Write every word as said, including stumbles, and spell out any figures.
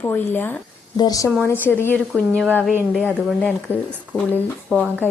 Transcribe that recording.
പോയില്ല. ദർശമോന് ചെറിയൊരു കുഞ്ഞുവാവയുണ്ട്, അതുകൊണ്ട് എനിക്ക് സ്കൂളിൽ പോകാൻ.